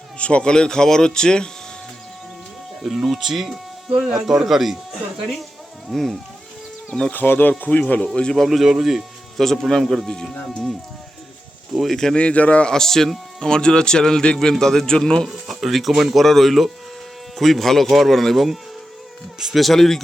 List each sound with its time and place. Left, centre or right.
0.2 s speech: left
2.8 s speech: centre
3.9 s speech: right
4.3 s speech: centre
7.1 s speech: left
7.6 s speech: left
8.1 s speech: left
8.4 s speech: centre
9.4 s speech: centre
10.1 s a man's voice: centre
11.8 s a man's voice: centre
12.1 s speech: left
12.6 s a man's voice: centre
15.3 s speech: centre